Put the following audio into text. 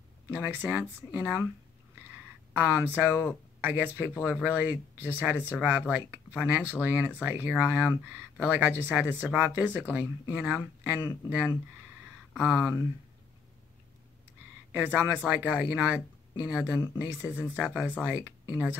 That makes sense, you know? So I guess people have really just had to survive, like, financially, and it's like, here I am, feel like I just had to survive physically, you know? And then, it was almost like, the nieces and stuff, I was like, you know,